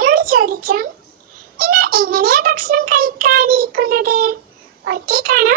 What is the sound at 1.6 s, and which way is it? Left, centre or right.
Child singing, right.